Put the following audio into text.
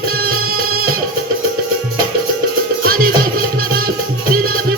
आणि.